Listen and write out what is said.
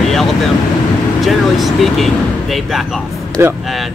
Yell at them. Generally speaking, they back off. Yeah. And